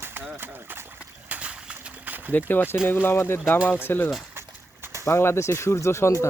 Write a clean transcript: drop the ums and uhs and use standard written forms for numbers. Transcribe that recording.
দেখতে পাচ্ছেন এগুলো আমাদের দামাল ছেলেরা, বাংলাদেশের সূর্য সন্তান।